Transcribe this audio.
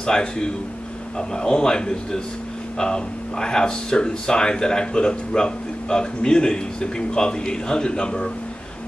Side to my online business, I have certain signs that I put up throughout the communities, and people call the 800 number.